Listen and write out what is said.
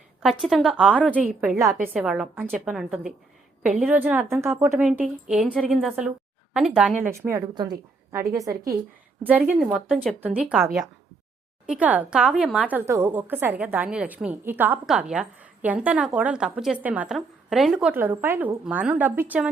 ఖచ్చితంగా ఆ రోజే ఈ పెళ్ళి ఆపేసేవాళ్ళం అని చెప్పని అంటుంది. పెళ్లి రోజున అర్థం కాకపోవటం ఏంటి, ఏం జరిగింది అసలు అని ధాన్యలక్ష్మి అడుగుతుంది. అడిగేసరికి జరిగింది మొత్తం చెప్తుంది కావ్య. ఇక కావ్య మాటలతో ఒక్కసారిగా ధాన్యలక్ష్మి, ఈ కాపు కావ్య ఎంత నా కోడలు తప్పు చేస్తే మాత్రం 2 కోట్ల రూపాయలు మనం డబ్బిచ్చామని.